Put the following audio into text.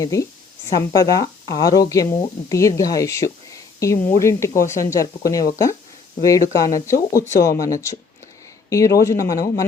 ఇది సంపద, ఆరోగ్యము, దీర్ఘాయుష్యు ఈ మూడింటి కోసం జరుపుకునే ఒక వేడుక అనొచ్చు, ఉత్సవం అనొచ్చు. ఈ రోజున మనం మన